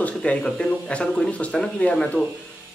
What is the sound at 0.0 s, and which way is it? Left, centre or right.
Speech, left.